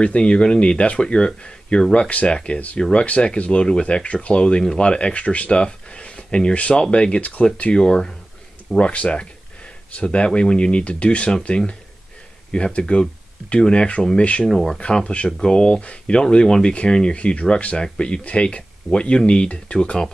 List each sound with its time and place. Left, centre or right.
0.0 s speech: left
2.0 s speech: left
2.3 s speech: left
7.2 s speech: left
7.7 s speech: centre
8.7 s speech: left
14.5 s speech: centre
14.8 s speech: left
15.2 s speech: centre
15.5 s speech: left